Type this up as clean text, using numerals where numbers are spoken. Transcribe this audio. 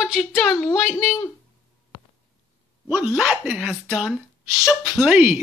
What you done, Lightning? What Lightning has done? Shoot, please!